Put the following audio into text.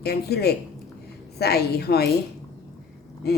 แกงขี้เหล็ก ใส่หอย